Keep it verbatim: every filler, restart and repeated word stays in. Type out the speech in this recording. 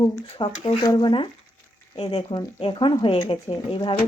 খুব শক্তও করবো না। এই দেখুন এখন হয়ে গেছে। এইভাবে।